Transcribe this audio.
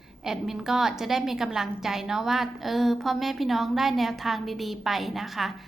แอดมินก็จะได้มีกำลังใจเนาะว่าเออพ่อแม่พี่น้องได้แนวทางดีๆไปนะคะ